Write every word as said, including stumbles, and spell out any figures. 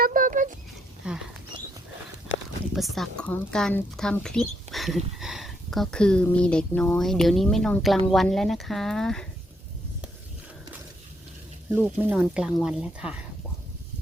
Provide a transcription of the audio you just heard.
ค่ะ อุปสรรคของการทำคลิป ก็คือมีเด็กน้อย เดี๋ยวนี้ไม่นอนกลางวันแล้วนะคะ ลูกไม่นอนกลางวันแล้วค่ะ